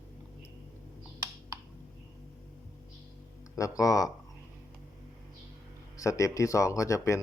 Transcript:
แล้วก็ step ที่ 2 ก็จะเป็น